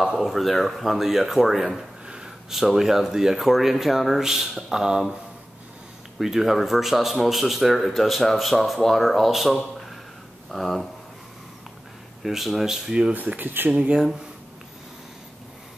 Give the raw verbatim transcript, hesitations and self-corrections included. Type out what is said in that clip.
Over there on the uh, Corian. So we have the uh, Corian counters. Um, we do have reverse osmosis there. It does have soft water also. Um, here's a nice view of the kitchen again.